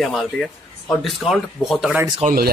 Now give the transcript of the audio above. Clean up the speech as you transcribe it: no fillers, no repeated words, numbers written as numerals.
MRP है और discount बहुत तगड़ा डिस्काउंट मिल जाएगा।